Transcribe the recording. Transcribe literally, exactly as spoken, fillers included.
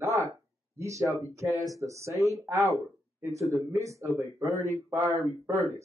Not, ye shall be cast the same hour into the midst of a burning fiery furnace.